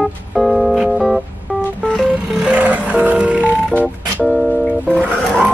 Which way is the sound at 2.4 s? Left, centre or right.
Centre.